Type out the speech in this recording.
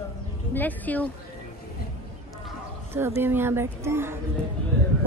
Bless you. तो अभी हम यहाँ बैठते हैं।